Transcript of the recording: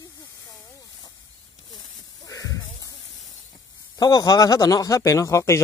Thaub koj qhov sab tom no, sab pem no qhov qis.